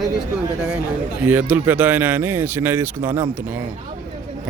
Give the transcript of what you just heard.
ఈ ఎద్దులు పెద్ద అయినా అని చిన్నవి తీసుకుందామని అమ్ముతున్నావు.